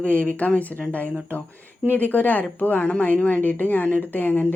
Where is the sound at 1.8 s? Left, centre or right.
Left.